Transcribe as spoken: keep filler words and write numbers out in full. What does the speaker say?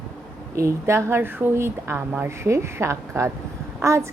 এই তাহার সহিত আমার শেষ সাক্ষাৎ। আজ।